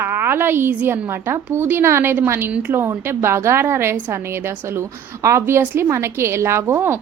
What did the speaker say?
చాలా ఈజీ అనమాట. పుదీనా అనేది మన ఇంట్లో ఉంటే బగారా రైస్ అనేది అసలు ఆబ్వియస్లీ మనకి ఎలాగో.